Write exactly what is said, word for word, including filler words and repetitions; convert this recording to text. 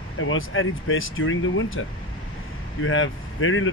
It was at its best during the winter. You have very little.